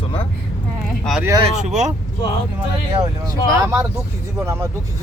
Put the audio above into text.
না? হ্যাঁ। আরিয়া, শুভ। আমার দুঃখী জীবন, আমার দুঃখী।